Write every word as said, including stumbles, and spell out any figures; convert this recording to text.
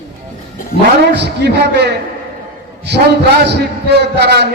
মানুষ কিভাবে সন্ত্রাসীদের দ্বারা।